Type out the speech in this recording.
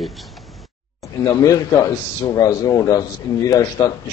In Amerika ist es sogar so, dass in jeder Stadt